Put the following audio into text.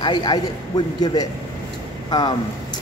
I wouldn't give it.